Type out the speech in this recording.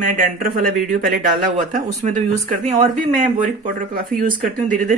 मैं डैंड्रफ वाला वीडियो पहले डाला हुआ था, उसमें तो यूज करती हूँ, और भी मैं बोरिक पाउडर का काफी यूज करती हूँ। धीरे धीरे।